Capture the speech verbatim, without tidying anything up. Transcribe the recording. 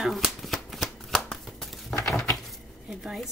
Advice.